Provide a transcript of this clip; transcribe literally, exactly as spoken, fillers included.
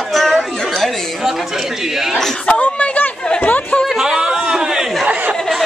You're ready. Welcome to Indy. Oh my God, look who it is! Hi!